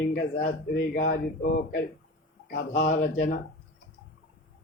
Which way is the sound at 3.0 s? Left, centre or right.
Left.